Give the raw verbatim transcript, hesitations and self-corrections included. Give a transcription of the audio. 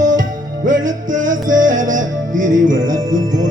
வெளுத்த சேல திருவிளக்கு.